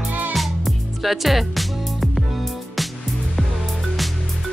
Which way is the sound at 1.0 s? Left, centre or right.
Centre.